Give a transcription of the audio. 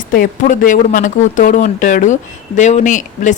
ఎప్పుడు దేవుడు మనకు తోడు ఉంటాడు. దేవుని బ్లెస్.